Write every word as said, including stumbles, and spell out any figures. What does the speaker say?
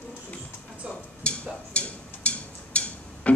עצור.